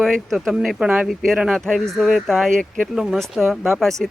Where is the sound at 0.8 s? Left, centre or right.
Centre.